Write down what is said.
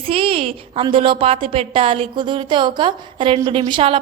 అందులో పాతి పెట్టాలి. కుదిరితే ఒక 2 నిమిషాల.